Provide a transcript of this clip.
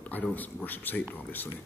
I don't worship Satan, obviously.